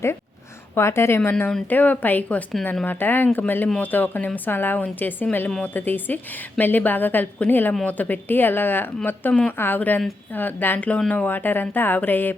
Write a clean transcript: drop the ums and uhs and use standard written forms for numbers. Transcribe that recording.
Water ఏమన్నా ఉంటే పైకి వస్తుందన్నమాట. ఇంకా మళ్ళీ మూత ఒక నిమిషం అలా ఉంచేసి మళ్ళీ మూత తీసి మళ్ళీ బాగా కలుపుకుని ఇలా మూత పెట్టి అలా మొత్తం ఆవిరంతా దాంట్లో ఉన్న వాటర్ అంతా ఆవిరయ్యే.